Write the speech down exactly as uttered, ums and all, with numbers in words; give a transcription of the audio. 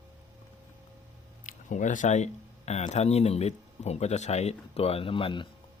ผมก็จะใช้ อ่า ถ้านี่หนึ่งลิตร ผมก็จะใช้ตัวน้ำมัน